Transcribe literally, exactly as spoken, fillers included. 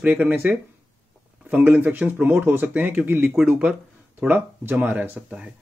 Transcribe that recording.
Spray करने से fungal infections promote हो सकते हैं क्योंकि लिक्विड ऊपर थोड़ा जमा रह सकता है।